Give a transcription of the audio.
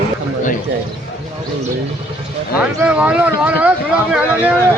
હાલ ભાઈ, વાલો વાલો, સુલાભાઈ, હાલો ને.